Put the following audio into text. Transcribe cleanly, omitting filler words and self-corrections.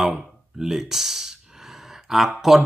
Late. According